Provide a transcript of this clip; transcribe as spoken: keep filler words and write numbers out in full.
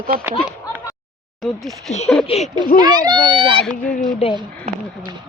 কত দুধ পুরো একবারে গাড়ি জুড়ে উঠে।